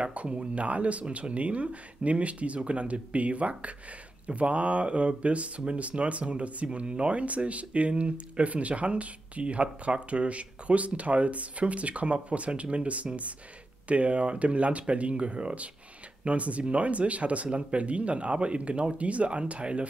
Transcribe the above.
Kommunales Unternehmen, nämlich die sogenannte BEWAG, war bis zumindest 1997 in öffentlicher Hand. Die hat praktisch größtenteils 50% mindestens dem Land Berlin gehört. 1997 hat das Land Berlin dann aber eben genau diese Anteile